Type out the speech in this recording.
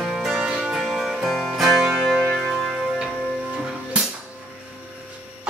(no speech)